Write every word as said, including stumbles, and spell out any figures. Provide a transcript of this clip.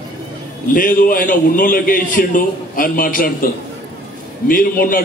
లేదు ఆయన ఉన్నోళ్ళకే ఇచ్చిండు అని మాట్లాడతారు. మీరు మొన్న.